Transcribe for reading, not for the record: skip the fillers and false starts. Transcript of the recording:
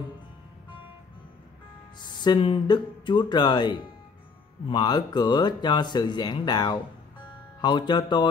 Xin Đức Chúa Trời mở cửa cho sự giảng đạo, hầu cho tôi.